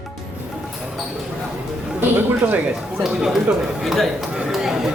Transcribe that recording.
উল্টো হয়ে গেছে, উল্টো হয়ে গেছে।